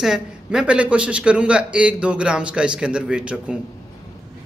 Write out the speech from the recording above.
हैं। मैं पहले कोशिश करूंगा 1-2 ग्राम्स का इसके अंदर वेट रखूं।